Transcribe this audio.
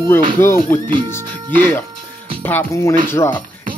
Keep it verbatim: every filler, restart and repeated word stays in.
Real good with these. Yeah, popping when it drop.